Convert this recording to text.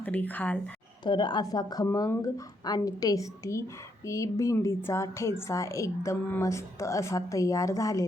भाकरी खाल. तर असा खमंग आणि टेस्टी भेंडीचा ठेचा एकदम मस्त असा तयार झालेला.